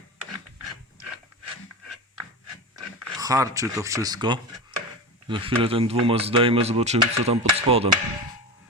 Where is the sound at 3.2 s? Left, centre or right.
Centre.